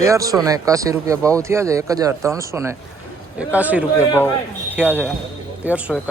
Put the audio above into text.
1381 રૂપિયા ભાવ થયા છે. 1381 રૂપિયા ભાવ થયા છે. 1300.